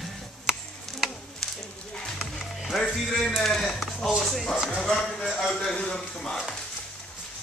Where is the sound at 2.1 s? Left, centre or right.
Centre.